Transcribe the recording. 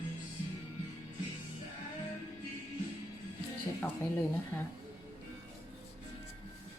เช็ดออกได้เลยนะคะ